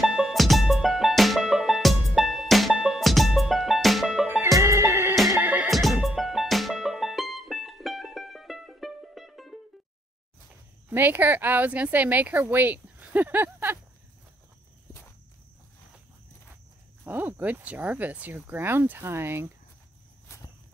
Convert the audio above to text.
Make her, I was going to say, make her wait. Oh, good Jarvis, you're ground tying.